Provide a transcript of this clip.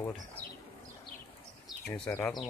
There's that other one.